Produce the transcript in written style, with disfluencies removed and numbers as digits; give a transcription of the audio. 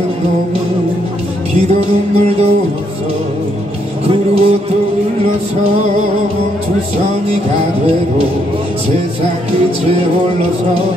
너무 피도 눈물도 없어. 그리고 또 흘러서 투성이가 돼도 세상 끝에 홀로서.